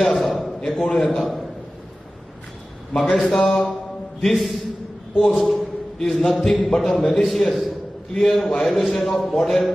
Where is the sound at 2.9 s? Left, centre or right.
Centre.